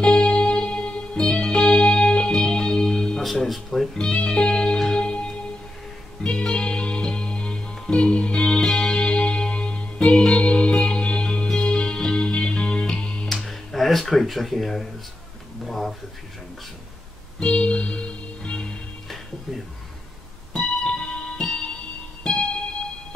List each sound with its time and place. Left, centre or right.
0.0 s music: centre
3.4 s speech: centre
4.0 s music: left
13.5 s a sound: centre
17.4 s music: left
20.5 s music: left